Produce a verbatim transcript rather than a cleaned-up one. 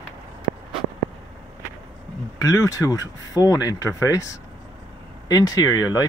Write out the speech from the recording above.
Bluetooth phone interface, interior light.